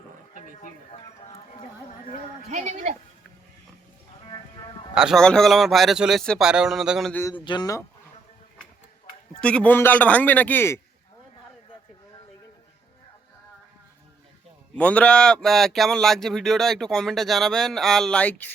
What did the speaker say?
আর সকাল সকাল আমার বাইরে চলে এসেছে পায়রা ওড়ানো দেখানোর জন্য। তুই কি বোম জালটা ভাঙবি নাকি? বন্ধুরা, কেমন লাগছে ভিডিওটা একটু কমেন্টে জানাবেন, আর লাইক।